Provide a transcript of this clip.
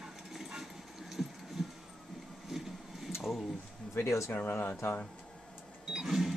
Oh, the video's gonna run out of time.